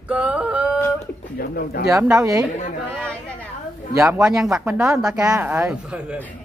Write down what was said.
Dòm đâu vậy? Dòm qua nhân vật bên đó người ta ca. Ê.